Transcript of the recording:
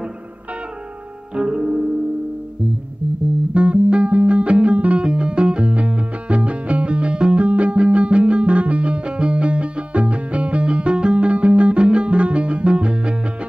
(no speech)